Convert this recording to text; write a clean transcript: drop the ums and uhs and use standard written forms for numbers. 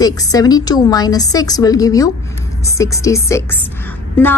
6. 72 minus 6 will give you 66. Now